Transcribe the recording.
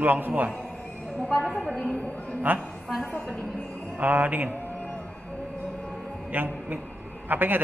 Luang semua. Mau panas apa dingin? Hah? Panas apa dingin? Dingin. Yang apa yang ada?